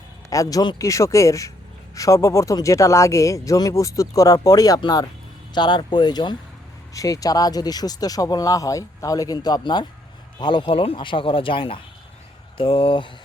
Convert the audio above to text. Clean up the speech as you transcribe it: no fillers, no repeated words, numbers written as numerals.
একজন কৃষকের সর্বপ্রথম যেটা লাগে, জমি প্রস্তুত করার পরেই আপনার চারার প্রয়োজন। সেই চারা যদি সুস্থ সবল না হয় তাহলে কিন্তু আপনার ভালো ফলন আশা করা যায় না। তো।